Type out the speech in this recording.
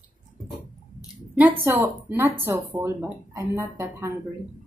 Not so full, but I'm not that hungry.